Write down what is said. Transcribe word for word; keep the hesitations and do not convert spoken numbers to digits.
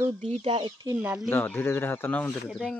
ଦିଟା ଏଠି ନାଲି। ଧୀରେ ଧୀରେ ହାତ ନବ, ଧୀରେ ଧୀରେ।